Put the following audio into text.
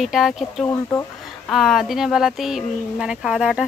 এটা ক্ষেত্রে উল্টো, দিনের বেলাতেই মানে খাওয়া দাওয়াটা।